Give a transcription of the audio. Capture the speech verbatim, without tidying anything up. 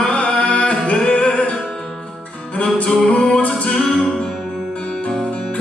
My head, and I don't know what to do.